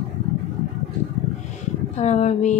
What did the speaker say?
আর আমার মেয়ে।